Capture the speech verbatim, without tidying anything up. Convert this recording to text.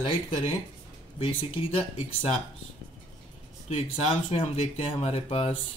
Highlight करें basically the exams, तो exams में हम देखते हैं हमारे पास।